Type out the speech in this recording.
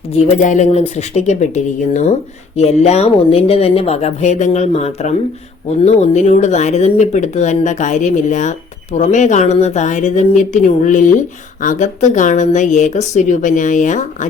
ജീവജാലങ്ങളും സൃഷ്ടിക്കപ്പെട്ടിരിക്കുന്നു. എല്ലാം ഒന്നിന്റെ തന്നെ വകഭേദങ്ങൾ മാത്രം. ഒന്നും ഒന്നിനോട് താരതമ്യപ്പെടുത്തേണ്ട കാര്യമില്ല. പുറമേ കാണുന്ന താരതമ്യത്തിനുള്ളിൽ അകത്ത് കാണുന്ന ഏകസ്വരൂപനായ ആ